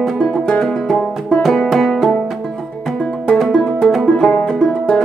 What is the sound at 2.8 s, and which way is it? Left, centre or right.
Music, centre.